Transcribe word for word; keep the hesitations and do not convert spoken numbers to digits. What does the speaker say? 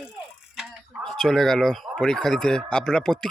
চলে গেল পরীক্ষা দিতে। আপনারা প্রত্যেক।